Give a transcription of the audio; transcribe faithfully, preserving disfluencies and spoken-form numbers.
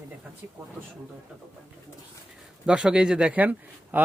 দেখাচ্ছি কত সুন্দর একটা দোপাট্টা। দর্শক, এই যে দেখেন।